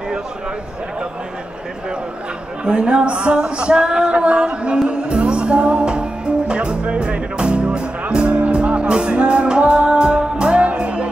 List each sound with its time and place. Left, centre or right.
2.6 s speech: right
4.8 s music: right